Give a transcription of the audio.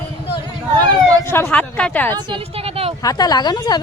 সব হাত কাটা আছে, হাতা লাগানো যাবে।